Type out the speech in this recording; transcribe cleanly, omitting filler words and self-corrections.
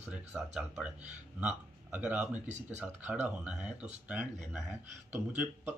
दूसरे के साथ चल पड़े ना। अगर आपने किसी के साथ खड़ा होना है तो स्टैंड लेना है। तो मुझे।